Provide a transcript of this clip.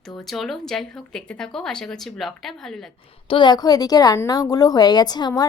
তো চলো যাই হোক, দেখতে থাকো, আশা করছি ব্লগটা ভালো লাগবে। তো দেখো এদিকে রান্নাগুলো হয়ে গেছে আমার।